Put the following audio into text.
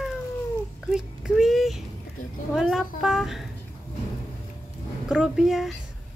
Quick, quick. Wala pa. Krobia.